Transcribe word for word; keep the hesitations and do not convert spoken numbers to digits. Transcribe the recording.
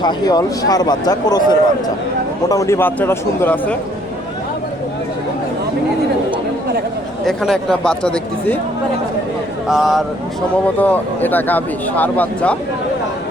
শাহিওয়াল ষাঁড় বাচ্চা, ক্রসের বাচ্চা, মোটামুটি বাচ্চাটা সুন্দর আছে। এখানে একটা বাচ্চা দেখতেছি, আর সম্ভবত এটা গাভী ষাঁড় বাচ্চা।